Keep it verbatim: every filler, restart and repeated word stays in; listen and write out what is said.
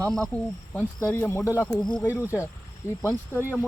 આમ આખું પંચસ્તરીય મોડલ આખું ઊભું કર્યું છે. એ પંચસ્તરીય.